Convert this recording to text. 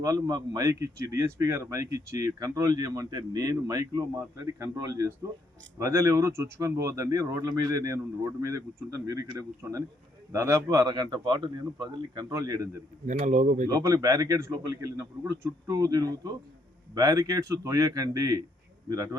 వాళ్ళు మాకు మైక్ ఇచ్చి, డిఎస్పీ గారు మైక్ ఇచ్చి కంట్రోల్ చేయమంటే నేను మైక్లో మాట్లాడి కంట్రోల్ చేస్తూ ప్రజలు ఎవరు చొచ్చుకొని పోవద్దండి, రోడ్ల మీదే నేను రోడ్డు మీదే కూర్చుంటాను, మీరు ఇక్కడే కూర్చోండి అని దాదాపు అరగంట పాటు నేను ప్రజల్ని కంట్రోల్ చేయడం జరిగింది. లోపలికి బ్యారికేడ్స్ లోపలికి వెళ్ళినప్పుడు కూడా చుట్టూ తిరుగుతూ బ్యారికేడ్స్ తోయకండి, మీరు అటు.